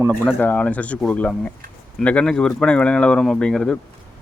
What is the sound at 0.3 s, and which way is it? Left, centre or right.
Speech, centre.